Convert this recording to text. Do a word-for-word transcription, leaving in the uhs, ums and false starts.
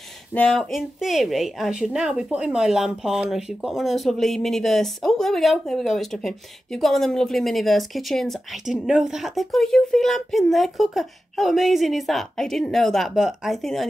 Now, in theory, I should now be putting my lamp on, or if you've got one of those lovely Miniverse, oh, there we go, there we go, it's dripping. If you've got one of them lovely Miniverse kitchens, I didn't know that. They've got a U V lamp in their cooker. How amazing is that? I didn't know that, but I think I